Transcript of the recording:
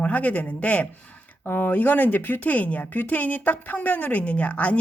하게 되는데 이거는 이제 뷰테인이야. 뷰테인이 딱 평면으로 있느냐? 아니야.